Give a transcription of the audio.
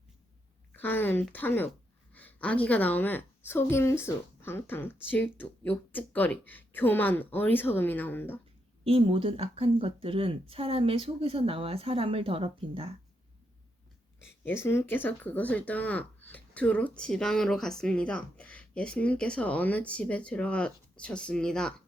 간음, 탐욕, 악의가 나오며 속임수, 방탕, 질투, 욕짓거리, 교만, 어리석음이 나온다. 이 모든 악한 것들은 사람의 속에서 나와 사람을 더럽힌다. 예수님께서 그곳을 떠나 두로 지방으로 갔습니다. 예수님께서 어느 집에 들어가셨습니다.